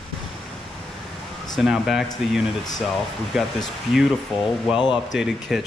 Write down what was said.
So now back to the unit itself. We've got this beautiful, well-updated kitchen.